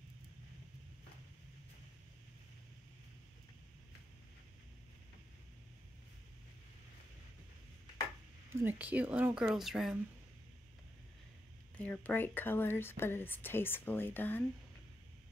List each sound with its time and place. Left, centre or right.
8.5 s speech: centre
11.7 s speech: centre